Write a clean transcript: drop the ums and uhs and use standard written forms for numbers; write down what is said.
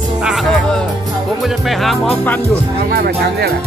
ตา เออ ผมก็จะไปหาหมอฟันอยู่ เอามาประจำเนี่ยแหละ